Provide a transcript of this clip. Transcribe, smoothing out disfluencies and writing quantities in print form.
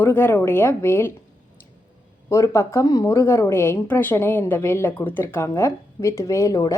முருகருடைய வேல், ஒரு பக்கம் முருகருடைய இம்ப்ரெஷனே இந்த வேலில் கொடுத்துருக்காங்க வித் வேலோட.